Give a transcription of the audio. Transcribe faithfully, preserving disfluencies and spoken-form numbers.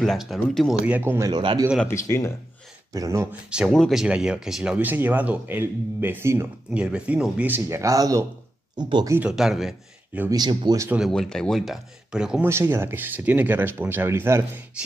Hasta el último día con el horario de la piscina. Pero no, seguro que si la, que si la hubiese llevado el vecino y el vecino hubiese llegado un poquito tarde, le hubiese puesto de vuelta y vuelta. Pero ¿cómo es ella la que se tiene que responsabilizar?